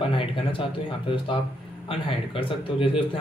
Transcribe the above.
Unhide करना चाहते हो यहाँ पे दोस्तों आप अनहाइड कर सकते हो। जैसे दोस्तों।